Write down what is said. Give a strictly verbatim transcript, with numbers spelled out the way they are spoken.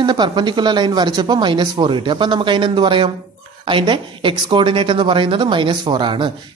നിന്ന് perpendicular line വരച്ചപ്പോൾ minus four കിട്ടി. അപ്പം നമുക്ക് അതിനെന്ത് പറയാം? അതിന്റെ എക്സ് കോർഡിനേറ്റ് എന്ന് പറയുന്നത് മൈനസ് ഫോർ ആണ്.